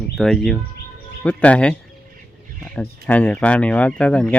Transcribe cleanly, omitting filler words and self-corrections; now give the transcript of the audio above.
તો હજી ઉતા હે, સાંજે પાણી વાળતા હતા ને.